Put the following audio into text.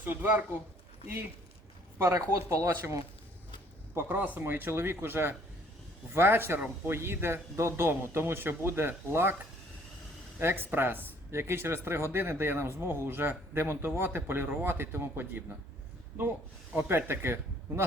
Цю дверку і в переход полачимо, покрасимо, і чоловік уже вечором поїде додому, тому що буде лак експрес, який через 3 години дає нам змогу вже демонтувати, полірувати і тому подібне. Ну, опять-таки, у нас.